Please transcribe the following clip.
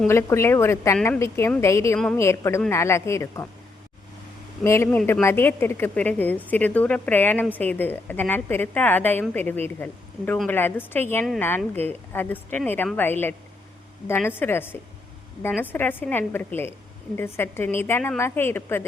உங்களுக்குள்ளே ஒரு தன்னம்பிக்கையும் தைரியமும் ஏற்படும் நாளாக இருக்கும். மேலும் இன்று மதியத்திற்கு பிறகு சிறு தூர பிரயாணம் செய்து அதனால் பெருத்த ஆதாயம் பெறுவீர்கள். இன்று உங்கள் அதிர்ஷ்ட எண் 4, அதிர்ஷ்ட நிறம் வயலட். தனுசு ராசி. தனுசு ராசி நண்பர்களே, இன்று சற்று நிதானமாக இருப்பது.